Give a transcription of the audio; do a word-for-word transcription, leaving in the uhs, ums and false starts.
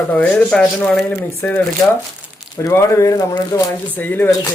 കേട്ടോ. ഏത് പാറ്റേൺ വേണമെങ്കിലും മിക്സ് ചെയ്തെടുക്കുക. ഒരുപാട് പേര് നമ്മളടുത്ത് വാങ്ങിച്ച് സെയിൽ വരെ.